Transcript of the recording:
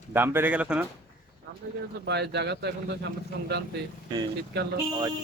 দাম বেড়ে গেল কেন? আমরা গেছে ভাই, জায়গা তো এখন তো সামনে সংক্রান্তি, শীতকাল। ও আচ্ছা।